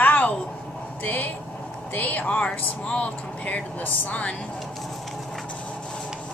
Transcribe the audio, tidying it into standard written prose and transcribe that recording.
Wow, they are small compared to the sun.